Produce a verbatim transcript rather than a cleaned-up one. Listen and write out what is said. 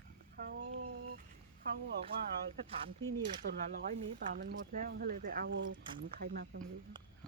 เขา เขาบอกว่าสถานที่นี่ต้นละร้อยมีป่ามันหมดแล้วเขาเลยไปเอาของใครมาตรงนี้.